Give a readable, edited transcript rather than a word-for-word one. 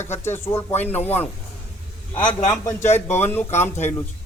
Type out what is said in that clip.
ખર્ચે 16.99 આ ગ્રામ પંચાયત ભવનનું કામ થયેલું છે.